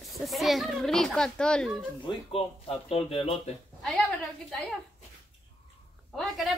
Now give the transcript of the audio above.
Eso sí es rico atol. Rico atol de elote. Allá, Rebequita, allá. ¿Vas a querer?